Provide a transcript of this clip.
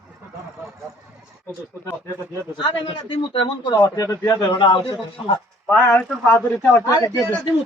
আরে মেরা দিমু তো, এমন করে। আমার টিয়াটা দিয়ে দে, ওটা ভাই, আমি তো পা ধরেছি, আমার টিয়াটা দিয়ে দে। আরে টিয়াটা দিমু।